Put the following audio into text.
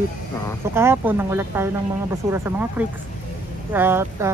So kahapon, nangolek tayo ng mga basura sa mga creeks. At